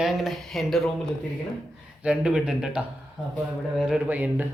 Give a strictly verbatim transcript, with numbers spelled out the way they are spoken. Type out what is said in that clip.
ഞാൻ ഇങ്ങനെ എന്റെ റൂമിലെത്തിയിരിക്കണം. രണ്ട് ബെഡുണ്ട് കേട്ടോ. അപ്പോൾ ഇവിടെ വേറെ ഒരു പയ്യനുണ്ട്.